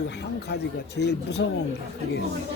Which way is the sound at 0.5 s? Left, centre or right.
Left.